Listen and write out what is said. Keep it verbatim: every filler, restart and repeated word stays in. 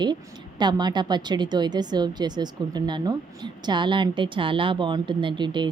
టమాటా పచ్చడితో అయితే సర్వ్ చేసేసుకుంటున్నాను. చాలా అంటే చాలా బాగుంటుందండి టేస్ట్.